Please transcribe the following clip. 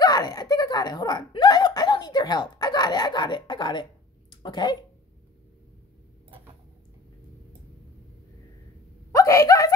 Got it. I think I got it. Hold on. No, I don't need their help. I got it. I got it. I got it. Okay. Okay, guys.